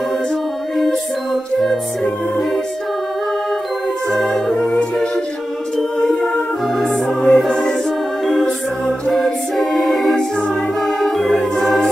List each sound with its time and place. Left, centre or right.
0.7 s music: centre
4.1 s a capella: centre
4.6 s a capella: centre
6.8 s music: centre
11.0 s organ: centre